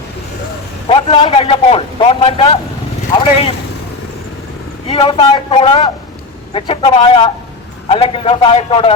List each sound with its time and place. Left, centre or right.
0.9 s a man's voice: centre
4.9 s a man's voice: centre